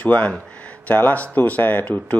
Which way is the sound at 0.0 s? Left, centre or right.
Left.